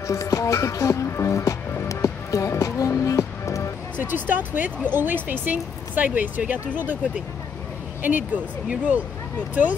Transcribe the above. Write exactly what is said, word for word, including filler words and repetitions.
Just like a dream. Yeah, you and me. So to start with, you're always facing sideways. Tu regardes toujours de côté. And it goes. You roll your toes.